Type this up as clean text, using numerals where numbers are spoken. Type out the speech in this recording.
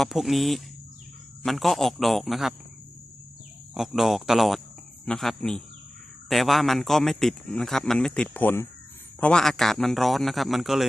พวกนี้ มันก็ออกดอกนะครับ ออกดอกตลอดนะครับนี่ แต่ว่ามันก็ไม่ติดนะครับ มันไม่ติดผล เพราะว่าอากาศมันร้อนนะครับ มันก็เลย